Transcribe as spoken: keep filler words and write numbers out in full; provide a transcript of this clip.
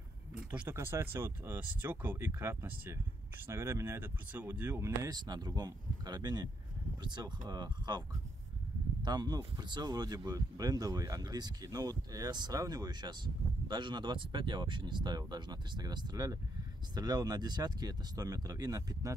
То, что касается вот э, стекол и кратности, честно говоря, меня этот прицел удивил. У меня есть на другом карабине прицел э, Хавк. Там, ну, прицел вроде бы брендовый, английский. Но вот я сравниваю сейчас. Даже на двадцать пять я вообще не ставил, даже на триста, когда стреляли. Стрелял на десятки, это сто метров, и на пятнадцать.